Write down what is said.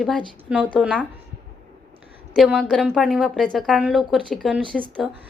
भाजी बनवतो ना तेव्हा गरम पाणी वापरायचं, कारण लवकर चिकन शिजतं.